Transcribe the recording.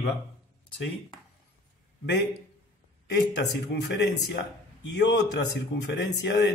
¿Sí? Ve esta circunferencia y otra circunferencia.